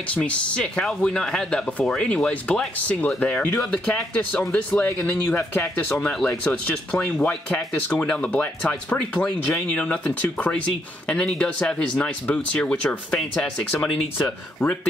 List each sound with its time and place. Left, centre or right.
0.1 s speech: centre
5.0 s speech: left
5.9 s speech: centre
6.2 s speech: centre